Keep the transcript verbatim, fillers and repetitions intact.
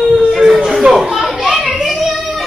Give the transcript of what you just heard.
Judo.